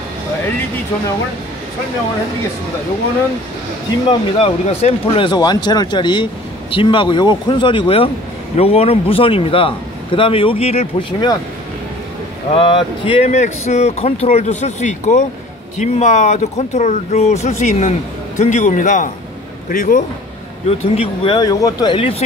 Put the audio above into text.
LED 조명을 설명을 해드리겠습니다. 요거는 dimmer입니다. 우리가 샘플로 해서 1채널짜리 dimmer고, 요거 콘솔이고요. 요거는 무선입니다. 그 다음에 여기를 보시면 DMX 컨트롤도 쓸 수 있고 dimmer도 컨트롤도 쓸 수 있는 등기구입니다. 그리고 요 등기구고요. 요것도 엘립스.